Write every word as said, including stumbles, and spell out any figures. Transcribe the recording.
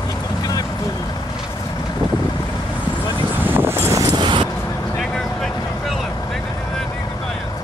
Hier komt knijpen voor. Maar niks. Ik denk dat ik een beetje moet bellen. Ik denk dat je er niet bij hebt.